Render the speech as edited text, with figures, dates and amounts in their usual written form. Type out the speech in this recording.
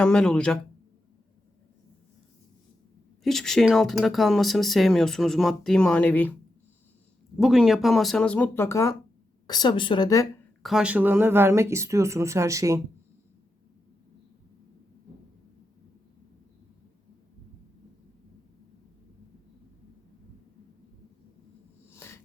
Mükemmel olacak. Hiçbir şeyin altında kalmasını sevmiyorsunuz, maddi manevi. Bugün yapamasanız mutlaka kısa bir sürede karşılığını vermek istiyorsunuz her şeyin.